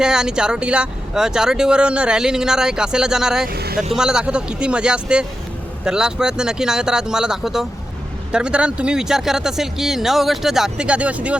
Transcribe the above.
आहे आणि चारोटीवरून रॅली निघणार आहे, कासेला जाणार आहे. तर तुम्हाला दाखवतो किती मजा असते. तर लास्टपर्यंत नक्की नागत राहा, तुम्हाला दाखवतो. तर मित्रांनो, तुम्ही विचार करत असेल की 9 ऑगस्ट जागतिक आदिवासी दिवस.